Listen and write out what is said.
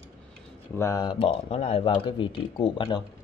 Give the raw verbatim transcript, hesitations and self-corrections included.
và bỏ nó lại vào cái vị trí cũ ban đầu.